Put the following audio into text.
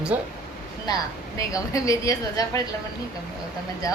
છે? ના, નહીં ગમે. 2 દિવસ રજા પડે એટલે મને નહીં ગમે. તમે જાઓ.